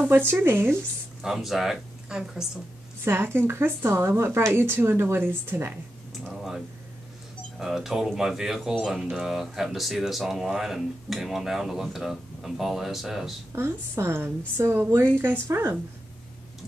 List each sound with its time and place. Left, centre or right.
0.3 s a woman's voice: right
1.2 s speech: centre
3.1 s a woman's voice: right
6.3 s a sound: centre
7.5 s speech: centre
13.6 s a woman's voice: right